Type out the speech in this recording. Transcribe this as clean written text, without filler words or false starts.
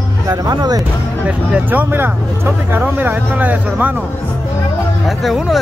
La hermano de Chon, mira, de Chon Picarón, mira, esta es la de su hermano. Este es uno de